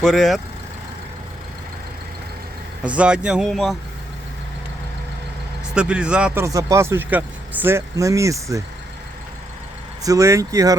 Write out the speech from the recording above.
Вперед. Задня гума. Стабілізатор, запасочка, все на місці. Ціленький, гарненький.